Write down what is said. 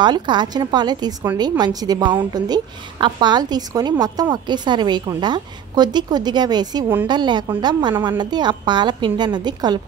పాలు కాచిన పాలే తీసుకోండి, మంచిది, బాగుంటుంది. ఆ పాలు తీసుకొని మొత్తం ఒకేసారి వేయకుండా కొద్ది కొద్దిగా వేసి ఉండలు లేకుండా మనం అన్నది ఆ పాల పిండి అన్నది కలుపు.